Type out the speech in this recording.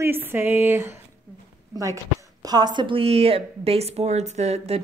Say, like, possibly baseboards, the